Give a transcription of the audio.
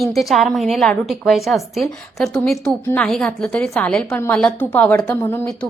3 ते 4 महिने लाडू टिकवायचे असतील तर तुम्ही तूप नाही घातलं तरी चालेल, पण मला तूप आवडतं म्हणून मी तूप.